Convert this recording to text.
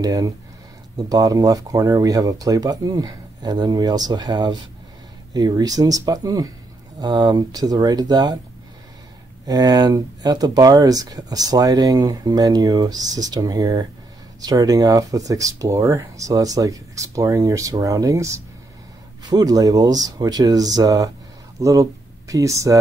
In the bottom left corner we have a play button, and then we also have a recents button to the right of that. And at the bar is a sliding menu system here, starting off with Explore, so that's like exploring your surroundings. Food labels, which is a little piece that